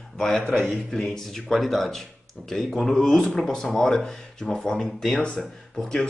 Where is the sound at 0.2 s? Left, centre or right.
Centre.